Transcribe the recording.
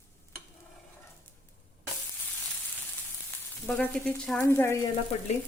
बघा किती छान जाळी याला पडली.